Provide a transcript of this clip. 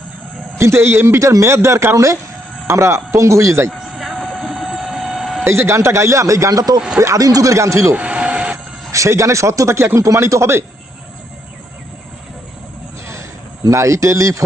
কিন্তু এই এমবিটার মেয়াদ দেওয়ার কারণে আমরা পঙ্গু হয়ে যাই। এই যে গানটা গাইলাম, এই গানটা তো ওই আদিম যুগের গান ছিল, সেই গানের সত্যতা কি এখন প্রমাণিত হবে? নাই টেলিফোন।